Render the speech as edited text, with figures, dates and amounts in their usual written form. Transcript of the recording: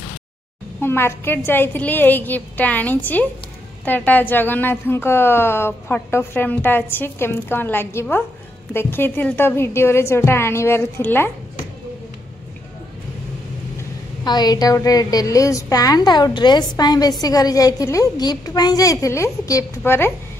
ମୁଁ ମାର୍କେଟ ଯାଇଥିଲି, ଏଇ ଗିଫ୍ଟଟା ଆଣିଛି। ତ ଏଟା ଜଗନ୍ନାଥଙ୍କ ଫଟୋ ଫ୍ରେମଟା ଅଛି, କେମିତି କ'ଣ ଲାଗିବ ଦେଖେଇଥିଲି ତ ଭିଡ଼ିଓରେ ଯୋଉଟା ଆଣିବାର ଥିଲା। ଆଉ ଏଇଟା ଗୋଟେ daily use pant ଆଉ ଡ୍ରେସ୍ ପାଇଁ ବେଶୀ କରି ଯାଇଥିଲି, ଗିଫ୍ଟ ପାଇଁ ଯାଇଥିଲି। ଗିଫ୍ଟ ପରେ।